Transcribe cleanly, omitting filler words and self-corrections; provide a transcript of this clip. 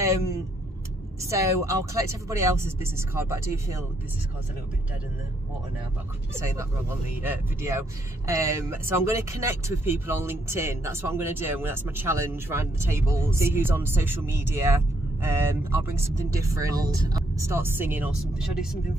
So I'll collect everybody else's business card, but I do feel the business card's a little bit dead in the water now, but I could be saying that wrong on the video. So I'm going to connect with people on LinkedIn. That's what I'm going to do, and that's my challenge round the table. See who's on social media. I'll bring something different. I'll start singing or something. Shall I do something